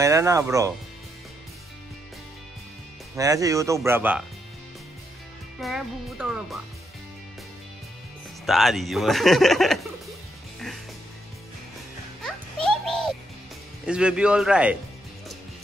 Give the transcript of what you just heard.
ꯉꯥꯏꯔ ꯅꯥꯕ꯭ꯔꯣ? ꯉꯥꯏꯔꯁꯦ ꯌꯣ ꯇꯧꯕ꯭ꯔꯕ? ꯉꯥꯏꯔ ꯕꯨꯕꯨ ꯇꯧꯔꯕ? ꯇꯥꯔꯤꯁꯤ ꯃꯣꯏ. Is baby all right?